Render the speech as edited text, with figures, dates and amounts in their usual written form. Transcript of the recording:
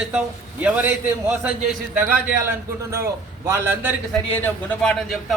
చేస్తాం. ఎవరైతే మోసం చేసి దగా చేయాలనుకుంటున్నారో వాళ్ళందరికీ సరి అయిన గుణపాఠం చెప్తాం.